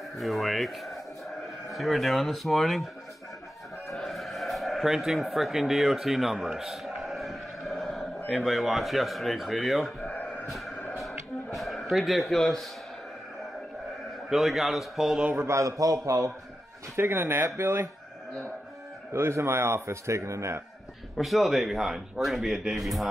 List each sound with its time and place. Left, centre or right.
0.2 s speech: centre
3.8 s a sound: centre
8.5 s speech: centre
10.5 s music: centre
11.5 s speech: centre
14.3 s speech: centre
15.3 s a man's voice: right
16.9 s speech: right
19.1 s a man's voice: right
21.2 s speech: centre